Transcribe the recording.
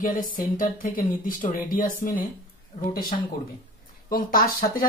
গিয়ারের সেন্টার থেকে নির্দিষ্ট রেডিয়াস মেনে রোটেশন করবে এবং তার সাথে সাথে।